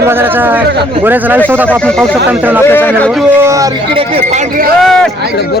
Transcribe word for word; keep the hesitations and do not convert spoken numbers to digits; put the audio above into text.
बाजाराचा गोऱ्याचा लाईव्ह सौदा आपण पाहू शकता मित्रांनो आपल्या चॅनलवर.